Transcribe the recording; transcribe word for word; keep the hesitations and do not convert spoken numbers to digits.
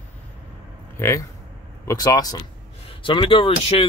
Okay, looks awesome. So I'm gonna go over and show you.